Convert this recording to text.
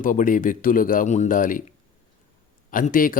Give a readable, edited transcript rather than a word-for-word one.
వ్యక్తులుగా ఉండాలి. అంతేకా.